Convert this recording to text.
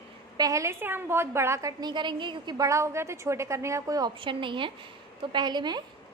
पहले से हम बहुत बड़ा कट नहीं करेंगे क्योंकि बड़ा हो गया तो छोटे करने का कोई ऑप्शन नहीं है। तो पहले मैं